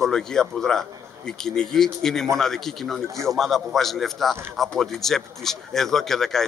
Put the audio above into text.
Οικολογία που δρά. Η Κυνηγοί είναι η μοναδική κοινωνική ομάδα που βάζει λεφτά από την τσέπη της εδώ και δεκαετίες.